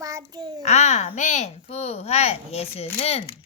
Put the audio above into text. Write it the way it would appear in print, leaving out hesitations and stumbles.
아멘. 부활. 예수는.